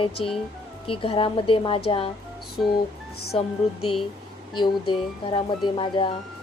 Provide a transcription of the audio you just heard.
की घरामध्ये माझ्या सुख समृद्धी येऊ दे, घरामध्ये माझ्या.